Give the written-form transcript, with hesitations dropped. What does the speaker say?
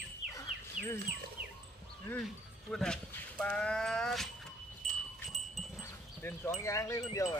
พูดนะปาด เด่นสองอย่างเลยคนเดียวอะ